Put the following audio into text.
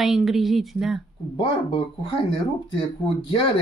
Mai îngrijiți, da. Cu barbă, cu haine rupte, cu gheare.